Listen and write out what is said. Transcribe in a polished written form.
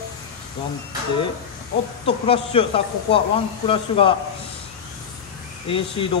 暫定。おっとクラッシュ。さあここはワンクラッシュが AC。